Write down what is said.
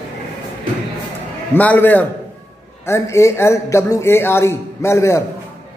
Malware, MALWARE, malware.